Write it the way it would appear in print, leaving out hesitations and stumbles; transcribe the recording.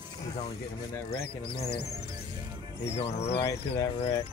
He's only getting him in that wreck in a minute. He's going right to that wreck.